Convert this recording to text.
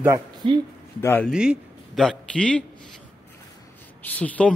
Daqui, dali, daqui. Vocês estão